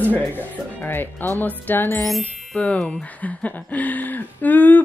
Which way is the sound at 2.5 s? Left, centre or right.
Centre.